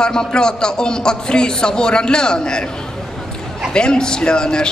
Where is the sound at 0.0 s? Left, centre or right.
Centre.